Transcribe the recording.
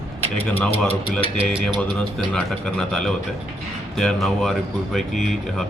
एक 9 आरोपीला त्या एरियामधूनच त्यांना अटक करण्यात आले होते. त्या 9 आरोपीपैकी हा.